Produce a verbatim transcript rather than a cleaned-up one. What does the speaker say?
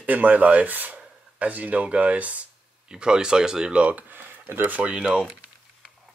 In my life. As you know, guys, you probably saw yesterday's vlog, and therefore you know.